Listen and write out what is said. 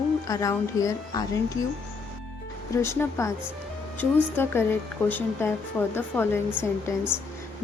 Around here, aren't you? प्रश्न 5. Choose the correct question tag for the following sentence.